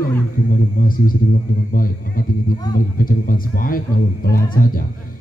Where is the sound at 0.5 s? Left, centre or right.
Left.